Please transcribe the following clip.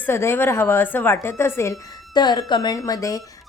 सदैव राहावं असं वाटत असेल तर कमेंटमध्ये.